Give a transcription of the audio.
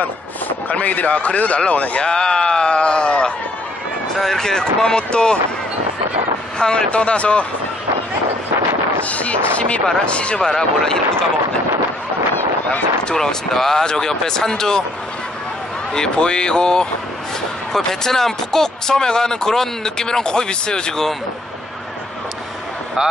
갈매기들이, 아, 그래도 날라오네. 야, 자, 이렇게 구마모토 항을 떠나서 시미바라? 시즈바라? 몰라, 이름도 까먹었네. 아무튼 그쪽으로 가겠습니다. 아, 저기 옆에 산도 보이고 거의 베트남 푸꾸옥 섬에 가는 그런 느낌이랑 거의 비슷해요 지금.